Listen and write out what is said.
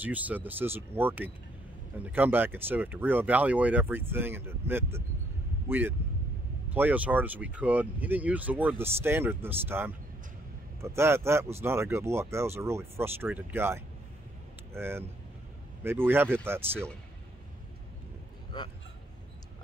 You said, this isn't working. And to come back and say we have to reevaluate everything and to admit that we didn't play as hard as we could. He didn't use the word the standard this time, but that was not a good look. That was a really frustrated guy. And maybe we have hit that ceiling.